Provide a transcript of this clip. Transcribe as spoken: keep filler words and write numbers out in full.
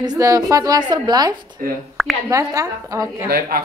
Dus de vaatwasser blijft? Ja. Blijft Ja, die blijft achter? Oké. Blijft.